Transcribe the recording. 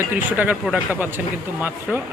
3500 টাকার প্রোডাক্টটা পাচ্ছেন কিন্তু মাত্র।